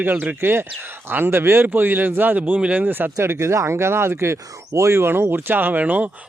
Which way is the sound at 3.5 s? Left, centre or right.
Right.